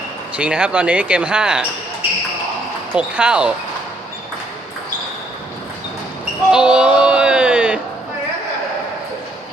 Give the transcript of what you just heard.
ชิงนะครับตอนนี้เกม 5 6 เท่า โอ้ย